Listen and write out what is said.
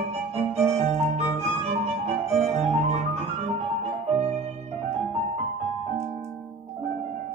(no speech)